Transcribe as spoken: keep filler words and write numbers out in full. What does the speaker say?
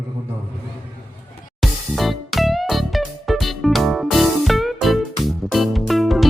നൽകുന്നു.